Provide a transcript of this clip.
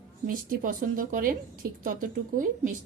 মিষ্টি পছন্দ করেন ঠিক ততটুকুই মিষ্টি।